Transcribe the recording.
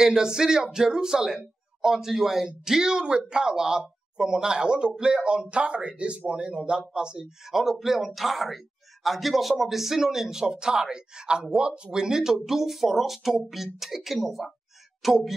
In the city of Jerusalem until you are endued with power from on high. I want to play on tarry this morning on that passage. I want to play on tarry and give us some of the synonyms of tarry and what we need to do for us to be taken over, to be